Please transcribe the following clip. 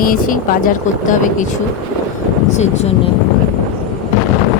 নিয়েছি, বাজার করতে হবে কিছু, সেজন্য।